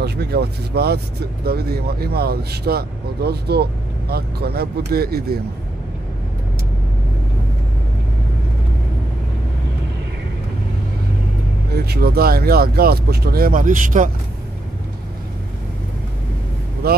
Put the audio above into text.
Žmigavac izbaciti da vidimo ima li šta odozdo, ako ne bude idemo. Neću da dajem ja gas pošto nema ništa.